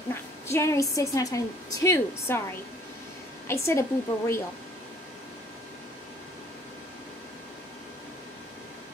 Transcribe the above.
Not January 6, 1992, sorry. I said a blooper reel.